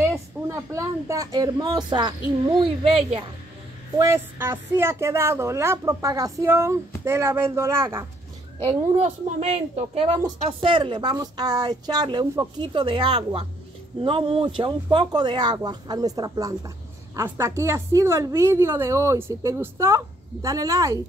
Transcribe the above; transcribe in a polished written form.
Es una planta hermosa y muy bella. Pues así ha quedado la propagación de la verdolaga. En unos momentos, ¿qué vamos a hacerle? Vamos a echarle un poquito de agua, no mucho, un poco de agua a nuestra planta. Hasta aquí ha sido el vídeo de hoy. Si te gustó, dale like.